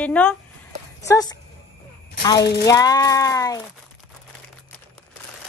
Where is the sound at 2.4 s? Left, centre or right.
Left.